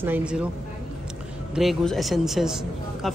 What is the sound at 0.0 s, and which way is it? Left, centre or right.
Speech, centre.